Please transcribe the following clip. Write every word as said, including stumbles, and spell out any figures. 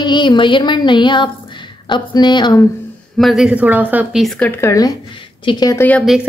ये मेजरमेंट नहीं है, आप अपने मर्ज़ी से थोड़ा सा पीस कट कर लें, ठीक है। तो ये आप देख।